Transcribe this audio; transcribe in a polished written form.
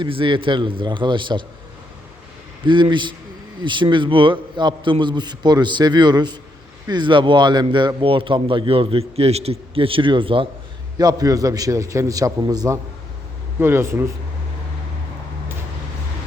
Bize yeterlidir arkadaşlar. Bizim işimiz bu. Yaptığımız bu sporu seviyoruz. Biz de bu alemde, bu ortamda gördük, geçtik, geçiriyoruz da. Yapıyoruz da bir şeyler kendi çapımızda. Görüyorsunuz.